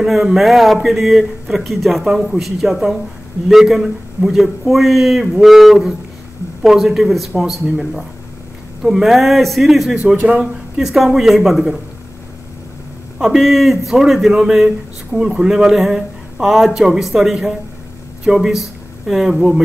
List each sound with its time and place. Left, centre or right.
0.0 s a man's voice: centre
10.1 s speech: right
10.4 s a man's voice: centre
13.2 s a man's voice: centre